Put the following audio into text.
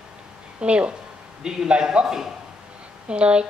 Milk. Do you like coffee? No, I